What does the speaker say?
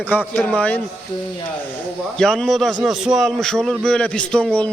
Kalktırmayın. Yanma odasına su almış olur, böyle piston kolunu.